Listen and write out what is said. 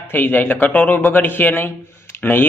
થઈ જાય, એટલે કટોરું બગડશે નહીં ને.